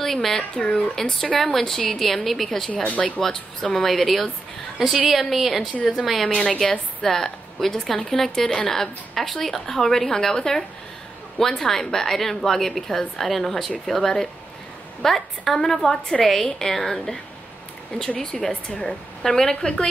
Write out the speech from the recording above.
Met through Instagram when she DM'd me because she had like watched some of my videos, and she DM'd me, and she lives in Miami, and I guess that we just kind of connected, and I've actually already hung out with her one time, but I didn't vlog it because I didn't know how she would feel about it. But I'm gonna vlog today and introduce you guys to her. But I'm gonna quickly